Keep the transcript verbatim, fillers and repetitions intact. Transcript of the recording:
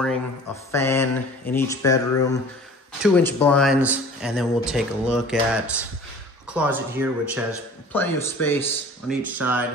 A fan in each bedroom, two inch blinds, and then we'll take a look at a closet here, which has plenty of space on each side.